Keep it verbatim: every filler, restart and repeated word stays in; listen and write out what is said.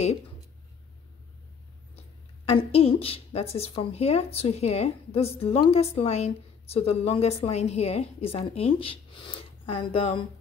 An inch, that is from here to here, this longest line to the longest line here is an inch, and um,